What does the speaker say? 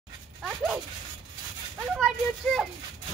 Okay, look at my new trick.